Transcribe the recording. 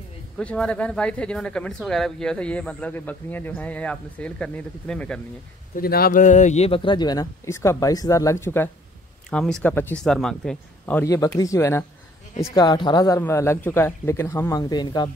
कुछ हमारे बहन भाई थे जिन्होंने कमेंट्स वगैरह भी किया था, ये मतलब कि बकरियां जो हैं ये आपने सेल करनी है तो कितने में करनी है। तो जनाब ये बकरा जो है ना इसका 22,000 लग चुका है, हम इसका 25,000 मांगते हैं। और ये बकरी जो है ना इसका 18,000 लग चुका है, लेकिन हम मांगते हैं इनका।